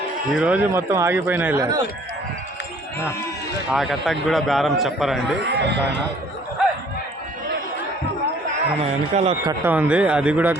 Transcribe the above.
ఈరోజు మొత్తం ఆగిపోయినాయిలే. ఆ కట్టకు కూడా బేరం చెప్పరండి పెద్ద ఆయన. మన వెనకాల ఒక కట్ట ఉంది, అది కూడా.